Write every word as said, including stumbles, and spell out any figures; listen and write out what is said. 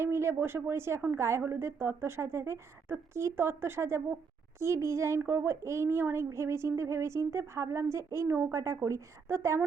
মিলে বসে পড়েছি এখন গায়ে হলুদের তত্ত্ব সাজাতে। তো কী তত্ত্ব সাজাবো, কী ডিজাইন করব, এই নিয়ে অনেক ভেবেচিন্তে ভেবেচিন্তে ভাবলাম যে এই নৌকাটা করি। তো তেমন।